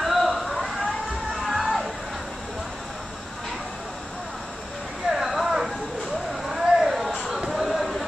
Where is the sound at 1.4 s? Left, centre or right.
Centre.